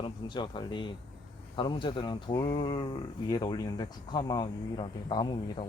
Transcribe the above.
다른 분재와 달리 다른 분재들은 돌 위에다 올리는데 국화만 유일하게 나무 위에다.